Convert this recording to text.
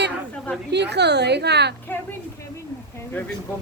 พี่เขยค่ะ เควิน เควิน เควิน Kevin.